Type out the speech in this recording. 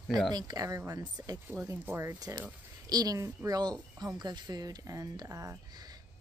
I think everyone's looking forward to eating real home-cooked food and